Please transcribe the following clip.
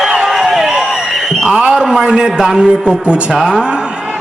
और मैंने दानवे को पूछा।